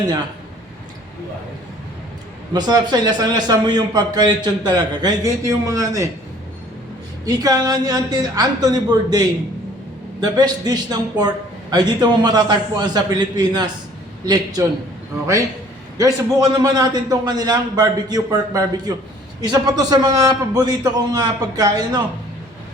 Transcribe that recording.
Niya. Masarap siya, lasang-lasa mo yung pagkalechon talaga. Ganito yung mga ano eh. Ika nga ni Anthony Bourdain, the best dish ng pork ay dito mo matatagpuan sa Pilipinas, lechon. Okay? Guys, subukan naman natin tong kanilang barbecue, pork barbecue. Isa pa to sa mga paborito kong pagkain, no?